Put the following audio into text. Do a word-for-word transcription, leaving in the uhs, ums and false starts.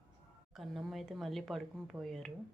కన్నమ్మ అయితే మళ్ళీ పడుకుని పోయారు.